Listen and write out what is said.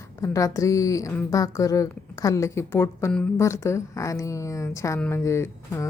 पण रात्री भाकर खाल्लं की पोट पण भरतं आणि छान म्हणजे.